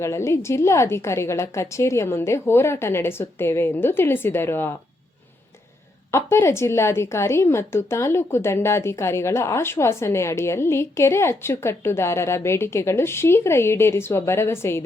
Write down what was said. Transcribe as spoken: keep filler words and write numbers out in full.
ಗಳಲ್ಲಿ ಜಿಲ್ಲಾ ಅಧಿಕಾರಿಗಳ ಕಚೇರಿಯ ಮುಂದೆ ಹೋರಾಟ ನಡೆಸುತ್ತೇವೆ ಎಂದು ತಿಳಿಸಿದರು. ಅಪರ ಜಿಲ್ಲಾಧಿಕಾರಿ ಮತ್ತು ತಾಲೂಕು ದಂಡಾಧಿಕಾರಿಗಳ ಆಶ್ವಾಸನೆ ಅಡಿಯಲ್ಲಿ ಕೆರೆ ಅಚ್ಚುಕಟ್ಟುದಾರರ ಬೇಡಿಕೆಗಳು ಶೀಘ್ರ ಈಡೇರಿಸುವ ಭರವಸೆ ಇದೆ.